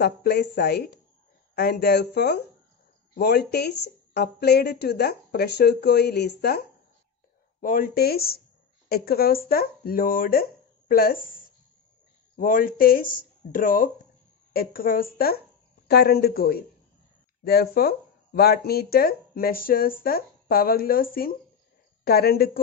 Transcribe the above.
Supply side, and therefore voltage applied to the pressure coil is the voltage across the load plus voltage drop across the current coil. Therefore, wattmeter measures the power loss in current.